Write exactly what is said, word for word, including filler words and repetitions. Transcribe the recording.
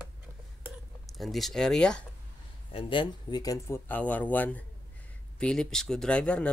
In this area, and then we can put our one Phillips screwdriver.